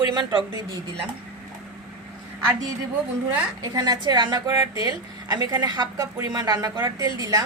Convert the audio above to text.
পরিমাণ টক দই দিয়ে দিলাম। আর দিয়ে দেবো বন্ধুরা, এখানে আছে রান্না করার তেল। আমি এখানে হাফ কাপ পরিমাণ রান্না করার তেল দিলাম।